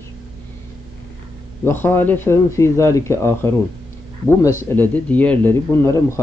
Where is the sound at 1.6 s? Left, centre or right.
Centre.